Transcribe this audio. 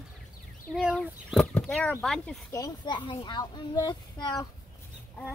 There are a bunch of skinks that hang out in this, so.